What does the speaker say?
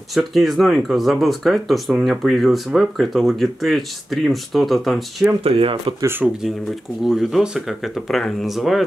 Все-таки из новенького забыл сказать то, что у меня появилась вебка, это Logitech Stream что-то там с чем-то. Я подпишу где-нибудь к углу видоса, как это правильно называется.